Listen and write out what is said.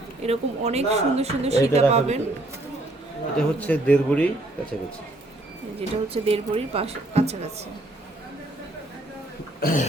এরকম অনেক সুন্দর সুন্দর সীতা পাবেন। এটা হচ্ছে 1.5 ভরি কাছাকাছি। যেটা হচ্ছে 1.5 ভরির পাশে কাছাকাছি।